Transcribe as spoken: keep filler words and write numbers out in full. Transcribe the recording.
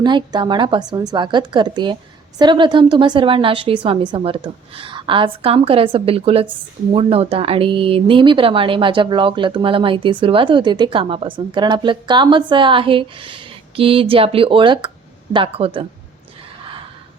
पुन्हा एकदा मनापासून स्वागत करते. सर्वप्रथम तुम्हा सर्वांना श्री स्वामी समर्थ. आज काम करायचं बिलकुलच मूड नव्हता आणि नेहमीप्रमाणे माझ्या ब्लॉगला तुम्हाला माहिती आहे, सुरुवात होते ते कामापासून, कारण आपलं कामच आहे की जे आपली ओळख दाखवतं.